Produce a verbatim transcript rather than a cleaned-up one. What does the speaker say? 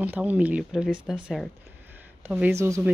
Plantar um milho pra ver se dá certo. Talvez use o